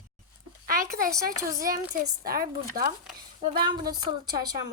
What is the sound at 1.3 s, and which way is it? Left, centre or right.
Speech, centre.